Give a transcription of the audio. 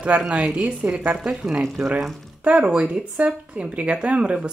Отварной рис или картофельное пюре. Второй рецепт. Приготовим рыбу.